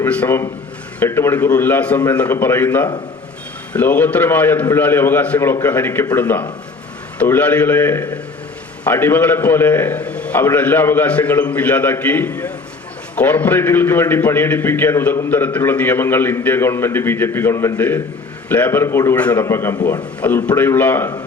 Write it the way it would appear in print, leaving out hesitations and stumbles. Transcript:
വിശ്രമം, 8 മണിക്കൂർ ഉല്ലാസം എന്നൊക്കെ പറയുന്ന ലോകോത്തരമായ തൊഴിലാളി അവകാശങ്ങളൊക്കെ ഹനിക്കപ്പെടുന്ന, തൊഴിലാളികളെ അടിമകളെ പോലെ അവരുടെ എല്ലാ അവകാശങ്ങളും ഇല്ലാതാക്കി കോർപ്പറേറ്റുകൾക്ക് വേണ്ടി പണിയെടുപ്പിക്കാൻ ഉതകും തരത്തിലുള്ള നിയമങ്ങൾ India government, BJP government labour code വഴി നടപ്പാക്കാൻ പോവാണ്. അതുൾപ്പെടെയുള്ള.